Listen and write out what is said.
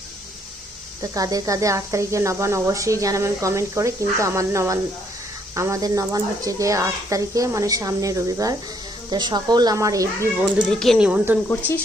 তো কাদের কাদের 8 তারিখে নবান্ন অবশ্যই জানাবেন কমেন্ট করে। কিন্তু আমাদের নবান্ন হচ্ছে গিয়ে 8 তারিখে, মানে সামনে রবিবার। তো সকল আমার এফবি বন্ধুদেরকে নিমন্ত্রণ করছি।